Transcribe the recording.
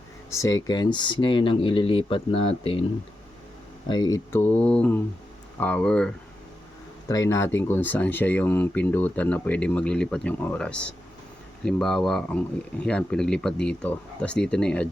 Seconds. Ngayon, ang ililipat natin ay itong hour. Try natin kung saan siya yung pindutan na pwede maglilipat yung oras. Halimbawa, yan, pinaglipat dito. Tapos dito na.